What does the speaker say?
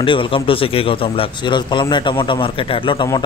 అండి, welcome to CK Gowtham Vlogs. ఈరోజు Palamaner tomato market యార్డ్లో టమోటా.